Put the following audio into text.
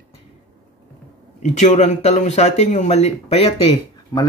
Itsurang talong sa atin yung payat eh.